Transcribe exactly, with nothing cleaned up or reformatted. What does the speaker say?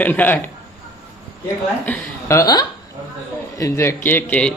ના. હા, જો કે કે.